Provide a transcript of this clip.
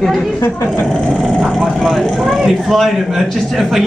He flied him just for